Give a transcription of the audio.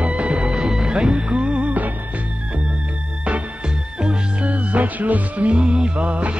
Venku už se začalo stmívat.